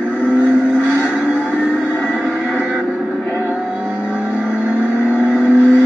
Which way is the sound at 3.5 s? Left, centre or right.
Right.